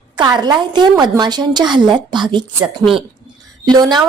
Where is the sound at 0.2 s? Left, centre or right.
Centre.